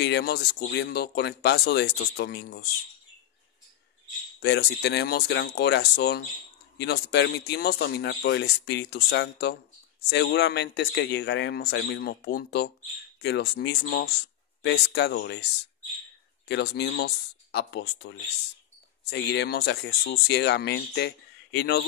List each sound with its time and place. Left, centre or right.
0.0 s speech: left
4.4 s speech: left
16.4 s speech: left